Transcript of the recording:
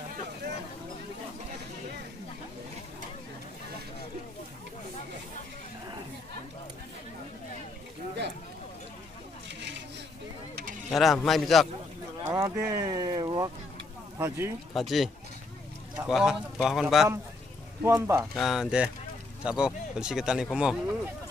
Ara, mai bijak? Angade wak bhaji. Bhaji. Toahakonba? Toanba. De. Cha·bo, bilsi gitalniko mo.